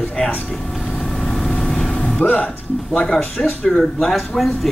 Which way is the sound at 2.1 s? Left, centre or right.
Left.